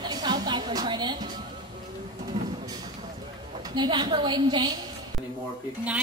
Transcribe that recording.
And Kyle Cypress right in. No time for Wade and James. Any more people? 9.